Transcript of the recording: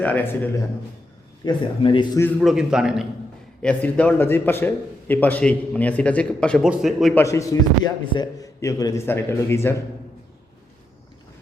আর acid হলো হেন, ঠিক আছে। আপনার এই সুইচ বোর্ডও কিন্তু আনে নাই। অ্যাসিড দেওয়ালটা যে পাশে এই পাশেই, মানে অ্যাসিডটা যে পাশে বসছে ওই পাশেই সুইচ দিয়া নিচে ইয়ে করে দিচ্ছে। আর এটা হলো গিজার।